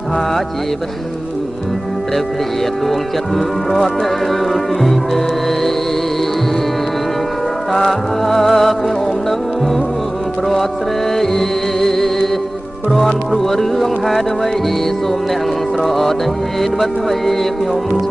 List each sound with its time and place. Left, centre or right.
2.9 s music: centre
7.7 s music: centre
11.1 s music: centre
15.8 s music: centre